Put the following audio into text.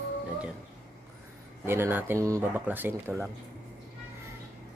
Ayan. Hindi na natin babaklasin, ito lang.